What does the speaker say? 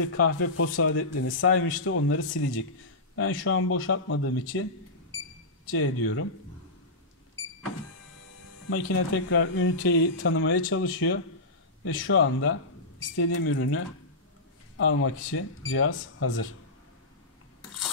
Kahve posa adetlerini saymıştı. Onları silecek. Ben şu an boşaltmadığım için C diyorum. Makine tekrar üniteyi tanımaya çalışıyor ve şu anda istediğim ürünü almak için cihaz hazır.